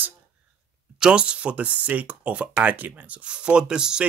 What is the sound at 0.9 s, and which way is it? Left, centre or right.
Speech, centre.